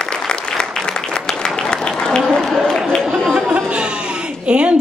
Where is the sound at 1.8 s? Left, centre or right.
Centre.